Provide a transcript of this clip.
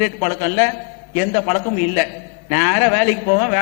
பழக்கம் இல்லை, எந்த பழக்கமும் இல்லை. நேரா வேலைக்கு போவேன்.